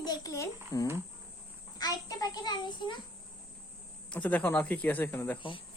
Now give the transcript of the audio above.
দেখলেন। আরেকটা প্যাকেট আনিছি না? আচ্ছা দেখো না কি কি আছে এখানে দেখো।